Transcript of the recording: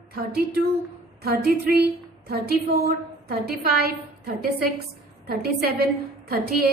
32, 33, 34, 35, 36, 37, 38.